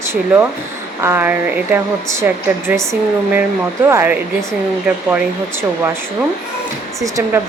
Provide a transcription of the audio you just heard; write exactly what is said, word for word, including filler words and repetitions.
ছিল। আর এটা হচ্ছে একটা ড্রেসিং রুমের মতো, আর ড্রেসিং রুমটার পরেই হচ্ছে ওয়াশরুম সিস্টেমটা।